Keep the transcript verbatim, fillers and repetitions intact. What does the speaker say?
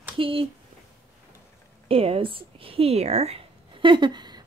He is here.